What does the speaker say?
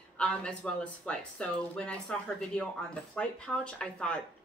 As well as flight. So when I saw her video on the flight pouch, I thought,